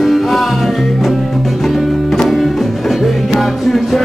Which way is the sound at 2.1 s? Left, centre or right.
Centre.